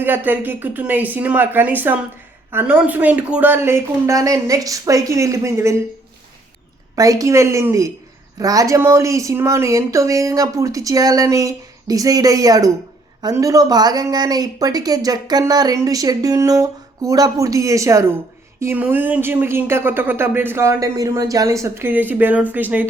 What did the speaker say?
తెరకెక్కుతున్న ఈ సినిమా కనీసం అనౌన్స్మెంట్ కూడా లేకుండానే నెక్స్ట్ పైకి వెళ్ళింది. రాజమౌళి ఈ సినిమాను ఎంతో వేగంగా పూర్తి చేయాలని డిసైడ్ అయ్యాడు. అందులో భాగంగానే ఇప్పటికే జక్కన్న 2 షెడ్యూల్ను కూడా పూర్తి చేశారు. ఈ మూవీ గురించి మీకు ఇంకా కొత్త కొత్త అప్డేట్స్ కావాలంటే మీరు మన ఛానల్ని సబ్స్క్రైబ్ చేసి బెల్ నోటిఫికేషన్ అయితే.